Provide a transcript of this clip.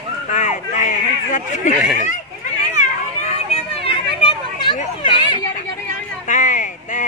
Tè tè hắn rất. Tè tè.